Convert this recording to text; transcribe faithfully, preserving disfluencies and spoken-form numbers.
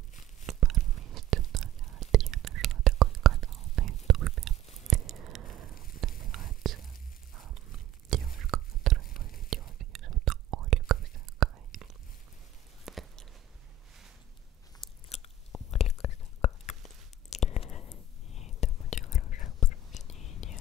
Пару месяцев назад я нашла такой канал на ютубе. Называется э, девушка, которая его ведет, ее зовут Ольга Сакай. Ольга Сакай. И там очень хорошие упражнения.